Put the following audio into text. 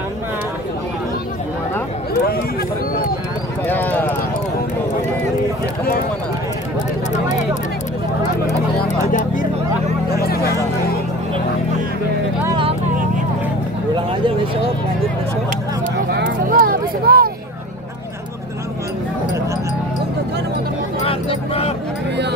Gimana? Ya. Pulang aja besok, lanjut besok. Sebel.